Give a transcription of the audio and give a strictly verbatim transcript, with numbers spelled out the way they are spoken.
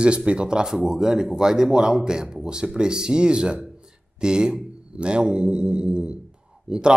Respeito ao tráfego orgânico, vai demorar um tempo. Você precisa ter, né, um, um, um trabalho.